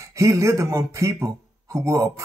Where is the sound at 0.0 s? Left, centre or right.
Right.